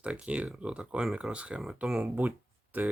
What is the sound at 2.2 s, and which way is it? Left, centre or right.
Speech, right.